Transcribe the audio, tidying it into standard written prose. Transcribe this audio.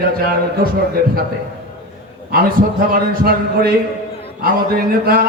স্বৈরাচার দোসরদের সাথে। আমি শ্রদ্ধাবান স্মরণ করি আমাদের নেতা।